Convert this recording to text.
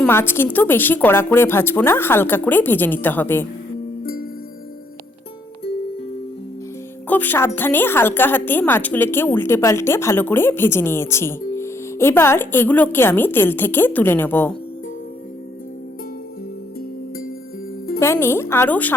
মাছ কিন্তু বেশি কড়া করে ভাজবো না, হালকা করে ভেজে নিতে হবে। খুব সাবধানে হালকা হাতে মাছগুলোকে উল্টে পাল্টে ভালো করে ভেজে নিয়েছি। এবার এগুলোকে আমি তেল থেকে তুলে নেব। প্যানে আরও